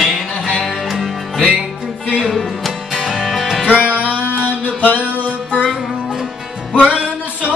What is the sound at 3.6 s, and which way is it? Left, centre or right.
Music, right.